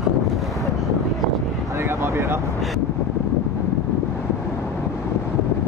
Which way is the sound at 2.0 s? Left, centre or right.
Right.